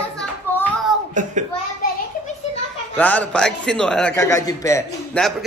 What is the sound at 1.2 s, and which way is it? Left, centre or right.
Speech, right.